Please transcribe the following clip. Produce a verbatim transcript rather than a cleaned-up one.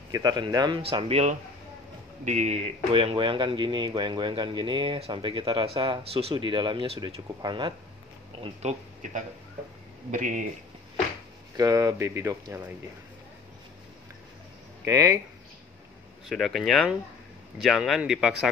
Kita rendam sambil digoyang-goyangkan gini, goyang-goyangkan gini, sampai kita rasa susu di dalamnya sudah cukup hangat untuk kita beri ke baby dognya lagi. Oke, sudah kenyang, jangan dipaksakan.